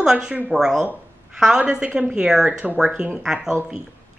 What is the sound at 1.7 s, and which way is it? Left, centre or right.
A woman's voice, right.